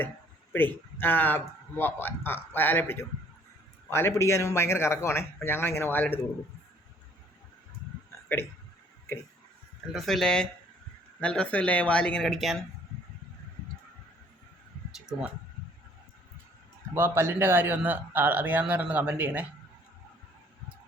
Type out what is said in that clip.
പിടി. ആ, വാലെ പിടിച്ചോ. വാലെ പിടിക്കാനും ഭയങ്കര കറക്കമാണേ. അപ്പം ഞങ്ങളിങ്ങനെ വാലെടുത്ത് കൊടുക്കും. കടി കടി. നല്ല രസമില്ലേ? നല്ല രസമില്ലേ വാലിങ്ങനെ കടിക്കാൻ? ചിക്കുമോൻ. അപ്പോൾ ആ പല്ലിന്റെ കാര്യം ഒന്ന് അറിയാവുന്നവരൊന്ന് കമൻറ്റ് ചെയ്യണേ.